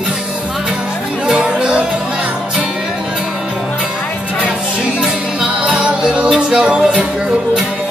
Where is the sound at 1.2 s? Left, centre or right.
Centre.